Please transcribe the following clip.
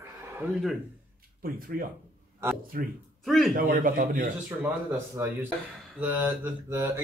What are you doing? Putting 3 on. 3. 3! Don't worry about the habanero. You just reminded us that I used the.